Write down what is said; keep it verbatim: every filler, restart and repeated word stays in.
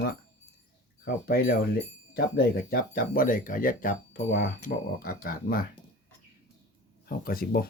เนาะ เข้าไปแล้วจับได้ก็จับจับบ่ได้ก็อย่าจับเพราะว่าบ่ออกอากาศมา เฮาก็สิบ่